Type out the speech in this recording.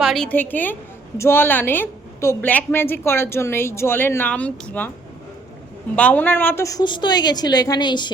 বাড়ি থেকে জল আনে তো ব্ল্যাক ম্যাজিক করার জন্য। এই জলের নাম কি মা? বা ওনার মা তো সুস্থ হয়ে গেছিলো এখানে এসে।